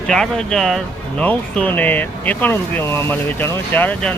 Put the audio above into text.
4991 રૂપિયામાં માલ વેચાણો. 4000.